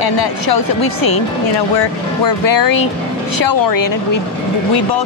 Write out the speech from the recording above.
And that shows that we've seen. You know, we're very show-oriented. We both